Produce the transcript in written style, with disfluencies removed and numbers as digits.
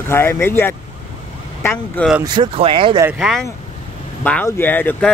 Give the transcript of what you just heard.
Hệ miễn dịch, tăng cường sức khỏe đề kháng, bảo vệ được cơ.